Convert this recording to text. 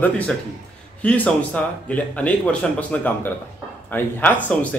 मदतीसाठी ही संस्था गेल्या अनेक वर्षांपासून काम करत आहे आणि ह्याच संस्थेने.